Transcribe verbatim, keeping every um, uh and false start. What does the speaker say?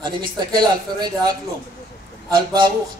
אני מסתכל על פרדה אקלום, על ברוך.